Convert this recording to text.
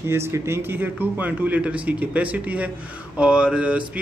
ये इसकी टैंकी है, 2.2 लीटर इसकी कैपेसिटी है और स्पीड।